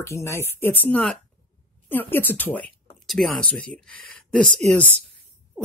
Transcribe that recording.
Knife. It's not, you know, it's a toy, to be honest with you. This is